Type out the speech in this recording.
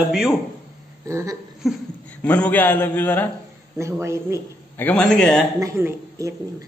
Love you. म्हण मग I love you जरा. नाही बाबा, येत नाही. अगं म्हण ग. नाही नाही, येत नाही.